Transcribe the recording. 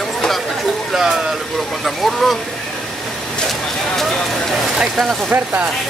La pechuga, los contramuslos. Ahí están las ofertas.